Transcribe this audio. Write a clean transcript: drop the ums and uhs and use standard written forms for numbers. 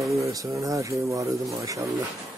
Versin, hər şey var idi maşallah.